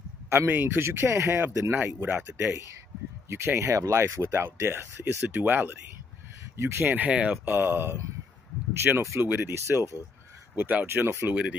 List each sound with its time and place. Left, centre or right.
0.3 s speech: right
5.3 s speech: right
6.5 s speech: right
6.9 s speech: right
7.5 s speech: right
10.5 s speech: right